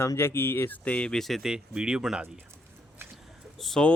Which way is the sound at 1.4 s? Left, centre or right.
Centre.